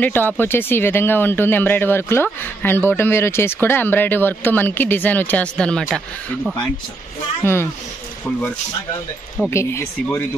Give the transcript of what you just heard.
Top వచ్చేసి ఈ విధంగా ఉంటుంది ఎంబ్రాయిడరీ వర్క్ లో. And bottom wear వచ్చేసి కూడా ఎంబ్రాయిడరీ వర్క్ తో మనకి డిజైన్ వచ్చేస్తుంది అనమాట. ఇది pants full work. Okay. Shibori.